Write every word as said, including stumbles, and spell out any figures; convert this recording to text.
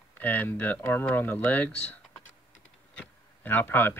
And the armor on the legs. And I'll probably